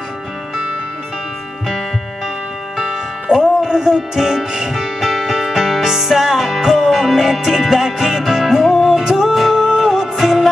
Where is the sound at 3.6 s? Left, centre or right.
Centre.